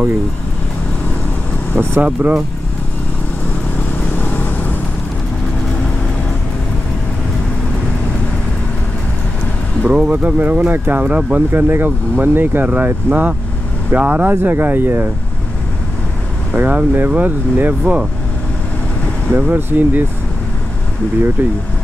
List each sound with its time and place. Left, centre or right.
2.0 s speech: right
3.9 s vehicle: left
9.9 s speech: centre
11.5 s speech: right
16.5 s speech: right
19.3 s speech: right
21.4 s speech: right